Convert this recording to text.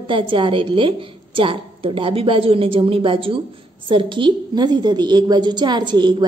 4 એટલે 4. તો ડાબી બાજુ અને જમણી બાજુ સરખી નથી થતી. એક બાજુ 4 છે, એક